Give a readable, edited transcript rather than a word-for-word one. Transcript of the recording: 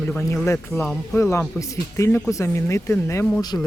LED-лампи, лампи світильнику замінити неможливо.